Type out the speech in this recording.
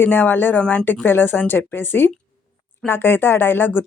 తినేవాళ్ళే romantic fellows అని చెప్పేసి. నాకైతే ఆ డైలాగ్.